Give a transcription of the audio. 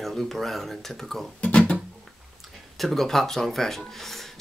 Loop around in typical pop song fashion.